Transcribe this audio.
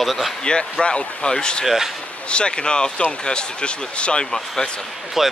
didn't they? Yeah, rattled the post. Yeah. Second half, Doncaster just looked so much better. Playing